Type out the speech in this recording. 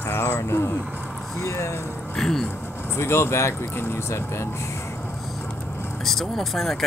Power node. Yeah. If we go back, we can use that bench. I still want to find that guy.